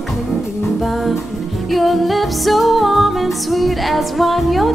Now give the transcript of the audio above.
Clinging vine, your lips so warm and sweet as wine, your